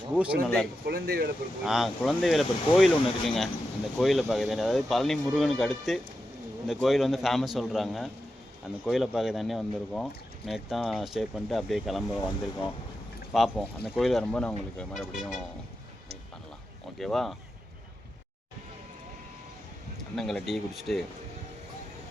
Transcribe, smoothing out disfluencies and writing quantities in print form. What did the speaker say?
Boost நல்லா இருக்கும். குழந்தை வேலப்பர். குழந்தை வேலப்பர் கோயில் ஒன்று இருக்குங்க. அந்த கோயிலை பார்க்க, அதாவது பழனி முருகனுக்கு அடுத்து இந்த கோயில் வந்து ஃபேமஸ் சொல்கிறாங்க. அந்த கோயிலை பார்க்க தானே வந்திருக்கோம். நேற்று தான் ஸ்டே பண்ணிட்டு அப்படியே கிளம்ப வந்திருக்கோம். பார்ப்போம், அந்த கோயில் வரும்போது நான் உங்களுக்கு மறுபடியும் மீட் பண்ணலாம். ஓகேவா? அண்ணங்களை டீ குடிச்சிட்டு.